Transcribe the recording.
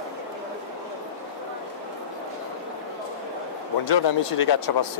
Buongiorno amici di Caccia Passione.